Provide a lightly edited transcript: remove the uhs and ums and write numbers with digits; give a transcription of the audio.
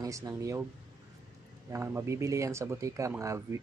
Langis ng niyog. Mabibili yan sa botika, mga.